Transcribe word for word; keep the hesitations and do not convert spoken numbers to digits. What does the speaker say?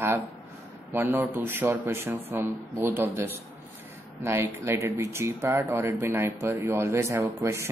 Have one or two sure question from both of this, like let it be G PAT or it be NIPER, you always have a question.